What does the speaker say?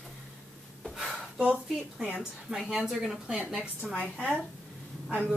Both feet plant. My hands are going to plant next to my head. I'm going